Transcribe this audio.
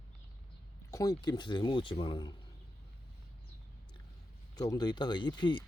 콩잎김치도 해 먹었지만은 조금 더 있다가 잎이